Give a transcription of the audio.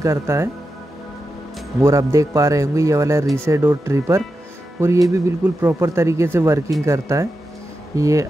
करता है। और आप देख पा रहे होंगे ये वाला रीसेट और ट्रिपर, और ये भी बिल्कुल प्रॉपर तरीके से वर्किंग करता है। ये।